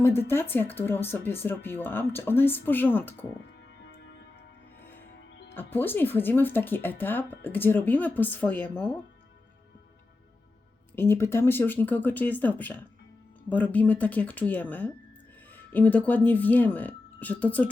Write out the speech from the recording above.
Medytacja, którą sobie zrobiłam, czy ona jest w porządku? A później wchodzimy w taki etap, gdzie robimy po swojemu i nie pytamy się już nikogo, czy jest dobrze, bo robimy tak, jak czujemy i my dokładnie wiemy, że to, co